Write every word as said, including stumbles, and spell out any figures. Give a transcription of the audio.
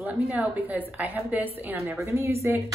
Let me know, because I have this and I'm never gonna use it.